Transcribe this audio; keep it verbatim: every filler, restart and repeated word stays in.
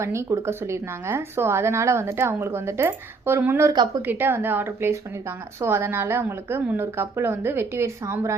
பண்ணி கொடுக்க சொல்லியிருந்தாங்க. ஸோ அதனால் வந்துட்டு அவங்களுக்கு வந்துட்டு ஒரு முந்நூறு கப்பு கிட்ட வந்து ஆர்டர் ப்ளேஸ் பண்ணியிருக்காங்க. ஸோ அதனால் அவங்களுக்கு முந்நூறு கப்பில் வந்து வெட்டிவேர் சாம்பிராணி.